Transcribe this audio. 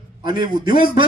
आणि दिवसभर.